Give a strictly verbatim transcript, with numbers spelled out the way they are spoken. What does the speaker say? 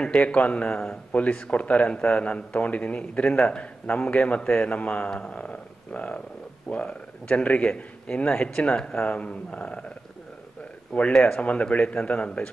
Take on police ಕೊಡ್ತಾರೆ ಅಂತ ನಾನು ತೊಗೊಂಡಿದ್ದೀನಿ. ಇದರಿಂದ ನಮಗೆ ಮತ್ತು ನಮ್ಮ ಜನರಿಗೆ ಇನ್ನೂ ಹೆಚ್ಚಿನ ಒಳ್ಳೆಯ ಸಂಬಂಧ ಬೆಳೆಯುತ್ತೆ ಅಂತ ನಾನು ಬಯಸ್ತೀನಿ.